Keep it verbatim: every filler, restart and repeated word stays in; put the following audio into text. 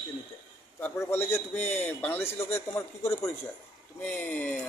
নিতে। তারপরে বলে যে তুমি বাংলাদেশি লোকের তোমার কী করে পরিচয়, তুমি?